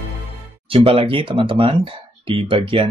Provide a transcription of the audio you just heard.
Jumpa lagi teman-teman di bagian